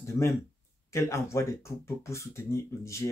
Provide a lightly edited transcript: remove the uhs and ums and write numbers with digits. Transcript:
De même qu'elle envoie des troupes pour soutenir le Niger.